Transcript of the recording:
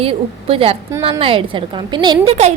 ഉപ്പ് ചേർത്ത് നന്നായി അടിച്ചെടുക്കണം. പിന്നെ എന്റെ കയ്യിൽ